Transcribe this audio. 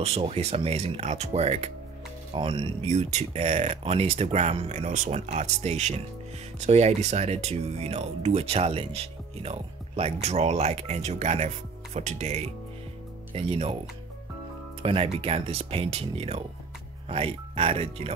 Saw his amazing artwork on YouTube, on Instagram, and also on ArtStation. So yeah, I decided to, you know, do a challenge, you know, like draw like Angel Ganev for today. And you know, when I began this painting, you know, I added, you know,